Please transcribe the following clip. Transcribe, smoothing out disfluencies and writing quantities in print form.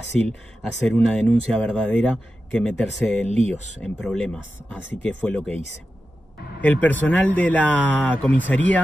Fácil hacer una denuncia verdadera que meterse en líos, en problemas. Así que fue lo que hice. El personal de la comisaría.